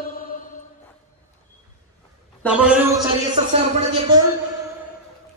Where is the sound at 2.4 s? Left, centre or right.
Centre.